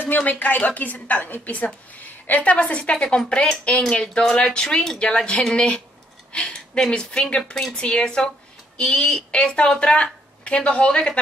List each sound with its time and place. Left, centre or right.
0.1 s a woman's voice: left